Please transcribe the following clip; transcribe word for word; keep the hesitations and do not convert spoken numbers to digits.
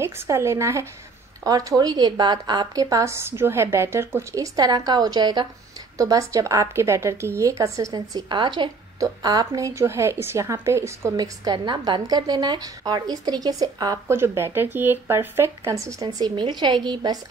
Mix कर लेना है और थोड़ी देर बाद आपके पास जो है बैटर कुछ इस तरह का हो जाएगा। तो बस जब आपके बैटर की ये कंसिस्टेंसी आ जाए तो आपने जो है इस यहाँ पे इसको मिक्स करना बंद कर देना है और इस तरीके से आपको जो बैटर की एक परफेक्ट कंसिस्टेंसी मिल जाएगी। बस।